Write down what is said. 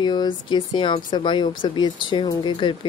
Viewers, कैसे हैं आप सब? I hope सभी अच्छे होंगे, घर पे।